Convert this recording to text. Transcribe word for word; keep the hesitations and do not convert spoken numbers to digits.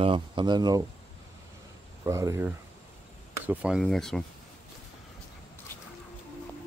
Now, on that note, we're out of here. Let's go find the next one.